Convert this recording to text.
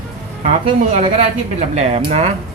หาเครื่องมืออะไรก็ได้ที่เป็นแหลมๆนะ